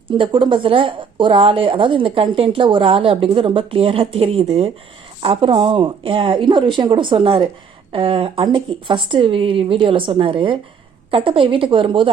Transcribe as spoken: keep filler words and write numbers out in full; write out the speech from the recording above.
இந்த குடும்பத்தில் ஒரு ஆள், அதாவது இந்த கண்டென்ட்டில் ஒரு ஆள் அப்படிங்கிறது ரொம்ப கிளியராக தெரியுது. அப்புறம் அஹ், இன்னொரு விஷயம் கூட சொன்னார். அன்னைக்கு ஃபஸ்ட்டு வீடியோவில் சொன்னார், கட்டப்பை வீட்டுக்கு வரும்போது.